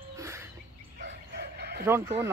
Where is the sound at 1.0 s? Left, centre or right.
Right.